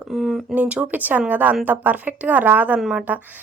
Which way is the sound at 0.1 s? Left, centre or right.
Centre.